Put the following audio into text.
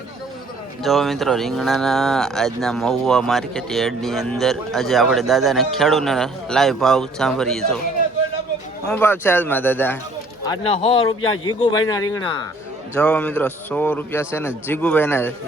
જો મિત્રો, રીંગણાના આજના મહુવા માર્કેટ યાર્ડની અંદર આજે આપણે દાદાને ખેડૂને લાઈવ ભાવ સાંભળીએ. જો, શું ભાવ છે આજમાં દાદા? આજના 100 રૂપિયા જીગુભાઈ ના રીંગણા. જો મિત્રો, 100 રૂપિયા છે ને જીગુભાઈના.